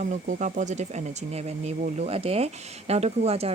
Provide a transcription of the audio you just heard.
မလို့ကိုက positive energy နဲ့ပဲနေဖို့လိုအပ်တယ်နောက်တစ်ခုကကြ